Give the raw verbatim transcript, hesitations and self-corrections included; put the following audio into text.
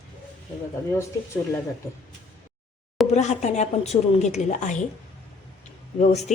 हे बघा, व्यवस्थित चुरला जातो. खोबरं हाताने आपण चुरून घेतलेलं आहे व्यवस्थित.